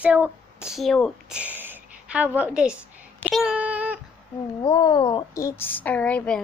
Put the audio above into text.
So cute. How about this? Ding! Whoa, it's a ribbon.